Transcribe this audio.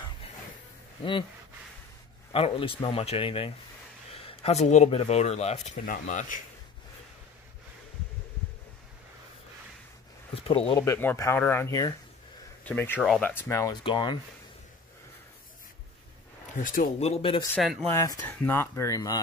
I don't really smell much anything. Has a little bit of odor left, but not much. Let's put a little bit more powder on here to make sure all that smell is gone. There's still a little bit of scent left, not very much.